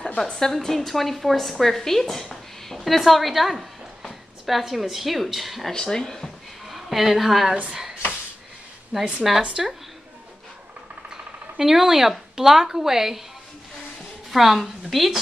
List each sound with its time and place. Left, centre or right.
0.2 s a woman's voice: centre
5.7 s speech: centre
6.7 s a woman's voice: centre
8.9 s a woman's voice: centre
9.6 s speech: centre
11.1 s speech: centre
14.3 s a woman's voice: centre